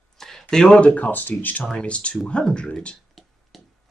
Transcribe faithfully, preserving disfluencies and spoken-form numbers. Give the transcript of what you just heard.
The order cost each time is two hundred.